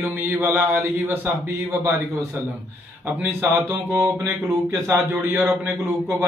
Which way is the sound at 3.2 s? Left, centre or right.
Right.